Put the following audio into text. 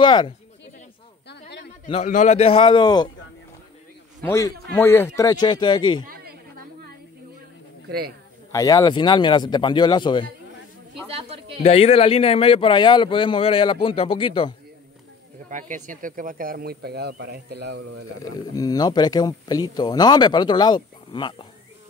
Lugar. No, no lo has dejado muy, muy estrecho este de aquí. ¿Cree? Allá al final, mira, se te pandió el lazo, ve. De ahí de la línea en medio para allá lo puedes mover allá a la punta un poquito. Lo que pasa es que siento que va a quedar muy pegado para este lado lo de la rampa. No, pero es que es un pelito. No, hombre, para el otro lado.